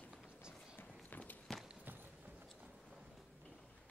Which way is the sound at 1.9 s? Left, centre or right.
Right.